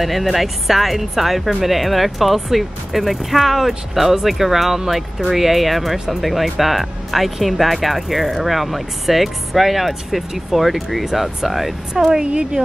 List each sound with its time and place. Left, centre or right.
0.0 s speech: centre
11.9 s speech: right
12.6 s speech: right